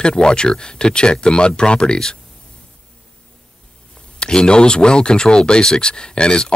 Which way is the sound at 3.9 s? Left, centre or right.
Left.